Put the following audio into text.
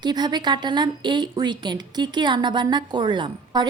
কিভাবে কাটালাম এই উইকেন্ড, কি কি রান্নাবান্না করলাম। ঘরে।